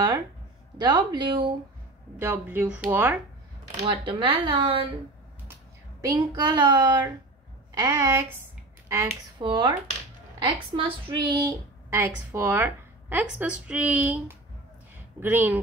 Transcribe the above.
W, W for watermelon. Pink color. X, X for Xmas tree, X for Xmas tree. Green.